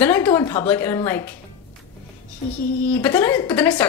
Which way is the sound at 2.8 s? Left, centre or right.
Centre.